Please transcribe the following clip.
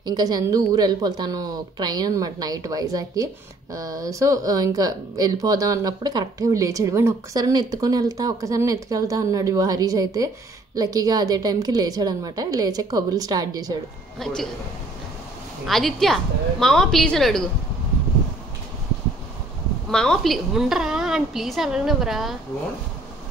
ఇంకా చందు ఊరు వెళ్ళిపోతాను, ట్రైన్ అనమాట నైట్ వైజాగ్కి. సో ఇంకా వెళ్ళిపోదాం అన్నప్పుడు కరెక్ట్గా వీళ్ళు లేచాడు. వాడిని ఒక్కసారి ఎత్తుకొని వెళ్తా, ఒక్కసారి ఎత్తుకెళ్తా అన్నాడు హరీష్ అయితే. లక్కీగా అదే టైంకి లేచాడు అనమాట. లేచాక కబుర్లు స్టార్ట్ చేశాడు. ఆదిత్య మామ ప్లీజ్ అని అడుగు. మామ ప్లీజ్ ఉండరా అని ప్లీజ్ అడగనివ్వరా.